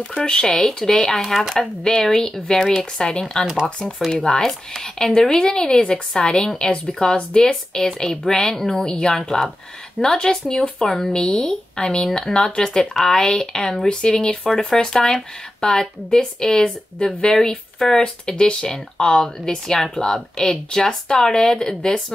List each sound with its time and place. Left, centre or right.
0.0 s speech: left
0.3 s speech: centre
4.4 s speech: centre
7.2 s speech: left
7.7 s speech: centre